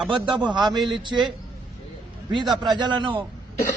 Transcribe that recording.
అబద్ధపు హామీలు ఇచ్చి బీద ప్రజలను.